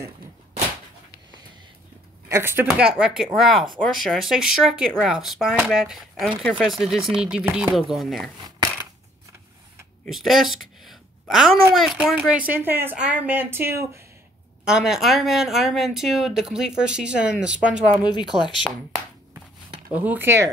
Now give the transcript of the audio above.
Next up, we got Wreck-It Ralph, or should I say Shrek-It Ralph. Spine back. I don't care if it has the Disney DVD logo in there. Here's disc. I don't know why it's boring gray. Same thing as Iron Man 2. I'm at Iron Man, Iron Man 2, the complete first season, and the SpongeBob movie collection. But who cares?